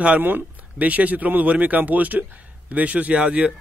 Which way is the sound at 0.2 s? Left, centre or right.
Right.